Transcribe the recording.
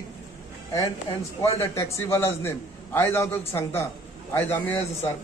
And spoil the taxiwala's name. आयज हांव तुका सांगता, आयज आमी एज.